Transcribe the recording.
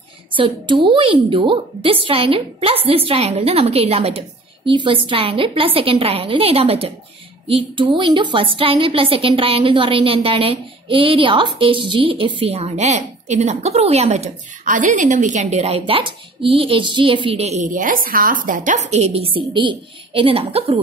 So 2 into this triangle plus this triangle എന്ന് നമുക്ക് എഴുതാൻ പറ്റും. ഈ first triangle plus second triangle എന്ന് എഴുതാൻ പറ്റും. ഈ 2 into first triangle plus second triangle എന്ന് പറയുന്നത് എന്താണ്? Area of HGFE ആണ് എന്ന് നമുക്ക് പ്രൂവ് ചെയ്യാൻ പറ്റും. അതിൽ നിന്നും we can derive that ഈ HGFEയുടെ area half that of ABCD എന്ന് നമുക്ക് പ്രൂവ്.